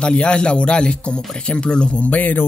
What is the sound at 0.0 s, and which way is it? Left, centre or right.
Speech, centre.